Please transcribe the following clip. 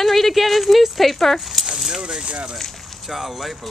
Henry to get his newspaper. I know they got a child labor.